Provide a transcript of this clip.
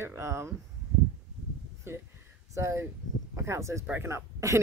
Yeah, so I can't see it's breaking up.